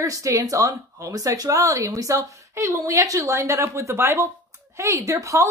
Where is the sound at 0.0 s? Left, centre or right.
Right.